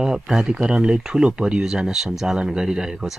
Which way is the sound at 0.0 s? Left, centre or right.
Centre.